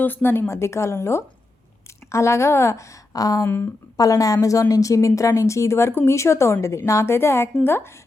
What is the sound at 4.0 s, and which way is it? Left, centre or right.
A woman's voice, left.